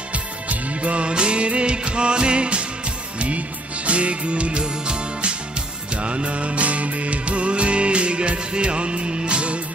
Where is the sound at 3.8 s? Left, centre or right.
Right.